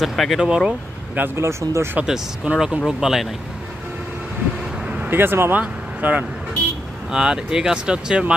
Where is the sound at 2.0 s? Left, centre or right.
Centre.